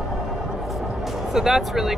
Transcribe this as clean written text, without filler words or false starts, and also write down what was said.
So that's really